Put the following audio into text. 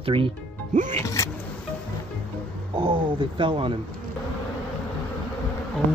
3. Oh, they fell on him. Oh.